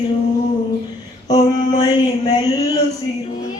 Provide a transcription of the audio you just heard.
ಒಮ್ಮಲಿ ಮೆಲ್ಲುಸಿರು.